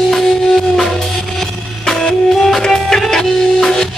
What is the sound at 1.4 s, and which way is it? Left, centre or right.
Music, centre.